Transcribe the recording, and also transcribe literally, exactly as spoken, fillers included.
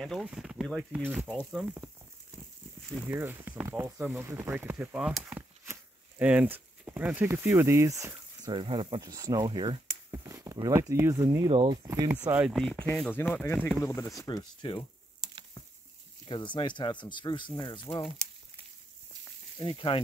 Candles, we like to use balsam. See here, some balsam. We'll just break a tip off. And we're gonna take a few of these. Sorry, I've had a bunch of snow here. But we like to use the needles inside the candles. You know what? I'm gonna take a little bit of spruce too, because it's nice to have some spruce in there as well. Any kind.